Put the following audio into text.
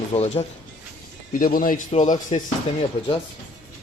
Olacak. Bir de buna ekstra olarak ses sistemi yapacağız.